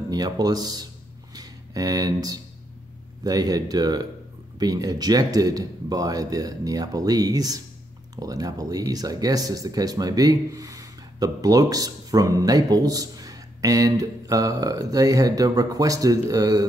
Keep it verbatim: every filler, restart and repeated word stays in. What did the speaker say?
Neapolis, and they had uh, been ejected by the Neapolise, or the Napolese, I guess, as the case may be, the blokes from Naples, and uh, they had uh, requested uh,